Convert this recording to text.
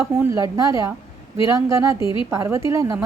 होऊन लढणाऱ्या वीरांगना देवी पार्वतीला नमन.